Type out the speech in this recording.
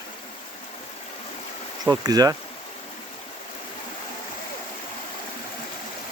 Çok güzel.